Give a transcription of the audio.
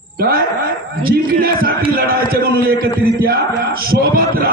काय जिंकण्यासाठी लढायचे म्हणून एकत्रित या, सोबत राहा.